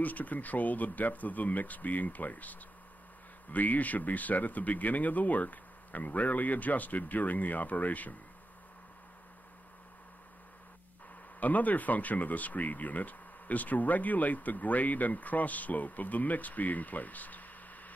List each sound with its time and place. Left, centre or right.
0.0 s speech: left
3.5 s speech: left
11.3 s speech: left